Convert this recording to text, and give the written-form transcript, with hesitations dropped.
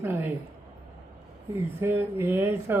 आहे. इथं AIचा.